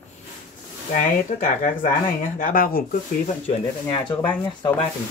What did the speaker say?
Cái tất cả các giá này nhá, đã bao gồm cước phí vận chuyển đến tận nhà cho các bác nhé, 63 tỉnh.